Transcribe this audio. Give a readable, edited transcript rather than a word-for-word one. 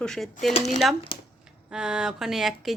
সর্ষের তেল নিলাম। ওখানে 1 কেজি।